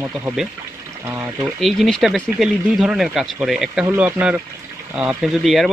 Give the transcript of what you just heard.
মতো হবে। তো এই জিনিসটা বেসিক্যালি দুই ধরনের কাজ করে। একটা হলো আপনার, আপনি যদি এয়ার